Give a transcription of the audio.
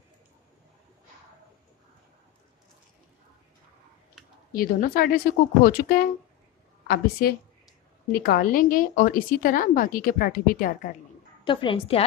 ये दोनों साइडों से कुक हो चुका है। अब इसे निकाल लेंगे और इसी तरह बाकी के पराठे भी तैयार कर लेंगे। तो फ्रेंड्स, तैयार।